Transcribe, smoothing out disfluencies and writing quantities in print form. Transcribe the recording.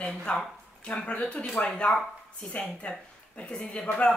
Che è un prodotto di qualità, si sente, perché sentite proprio la